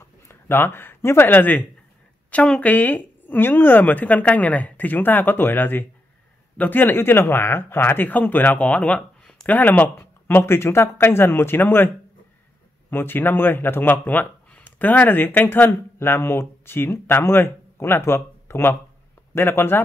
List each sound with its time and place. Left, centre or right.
0.0 s speech: left; by 9.5 s centre
9.5 s speech: left
12.9 s speech: left